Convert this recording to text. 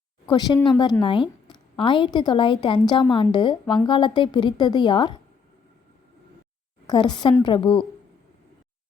Question number 9, 1905ஆம் ஆண்டு வங்காளத்தை பிரித்தது யார்? Curzon பிரபு.